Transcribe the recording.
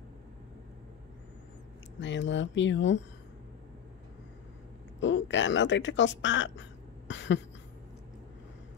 I love you. Ooh, got another tickle spot.